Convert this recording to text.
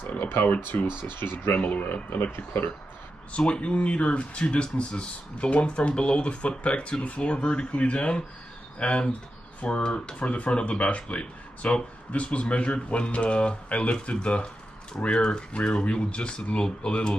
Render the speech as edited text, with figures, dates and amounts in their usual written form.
A powered tool such as a Dremel or an electric cutter. So what you'll need are two distances. The one from below the footpeg to the floor vertically down, and for the front of the bash plate. So this was measured when I lifted the rear wheel just a little.